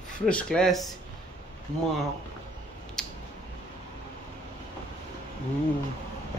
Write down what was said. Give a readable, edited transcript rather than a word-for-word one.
First class.